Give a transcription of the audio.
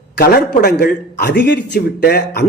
colour படங்கள் அதிகரித்து விட்ட அந்த